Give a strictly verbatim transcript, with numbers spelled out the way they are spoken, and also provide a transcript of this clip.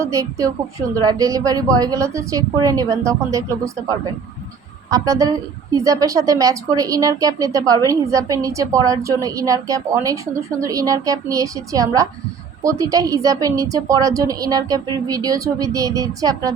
দেখতেও খুব সুন্দর। আর ডেলিভারি বয়গুলো তো চেক করে নেবেন, তখন দেখলে বুঝতে পারবেন। আপনাদের হিজাবের সাথে ম্যাচ করে ইনার ক্যাপ নিতে পারবেন। হিজাবের নিচে পরার জন্য ইনার ক্যাপ, অনেক সুন্দর সুন্দর ইনার ক্যাপ নিয়ে এসেছি আমরা। প্রতিটা হিজাবের নিচে পরার জন্য ইনার ক্যাপের ভিডিও ছবি দিয়ে দিচ্ছি আপনাদের।